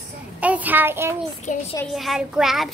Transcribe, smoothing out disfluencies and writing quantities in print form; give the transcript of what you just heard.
It's how Annie's going to show you how to grab.